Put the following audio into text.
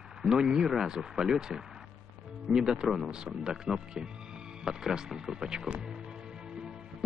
Но ни разу в полете не дотронулся он до кнопки под красным колпачком.